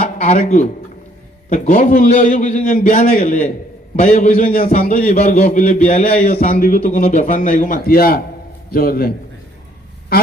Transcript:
আরেকগু। তা গফ হুনলে ওই কইছইন যেন বিয়ানে গেলে, ভাইয়ে কইছইন যেন চান্দো যাইবার গফ বিলে বিয়ালে আইও, চান্দিগু তো কোনো ব্যাপার নাই গো মাতিয়া জোর।